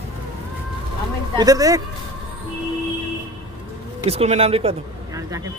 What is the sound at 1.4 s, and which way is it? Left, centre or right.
Speech, centre.